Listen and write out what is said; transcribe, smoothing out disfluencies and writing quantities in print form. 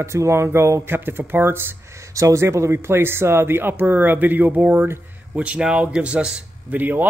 Not too long ago, kept it for parts. So I was able to replace the upper video board, which now gives us video.